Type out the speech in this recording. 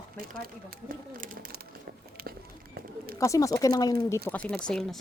May cart iba. Kasi mas okay na ngayon dito kasi nag-sale na.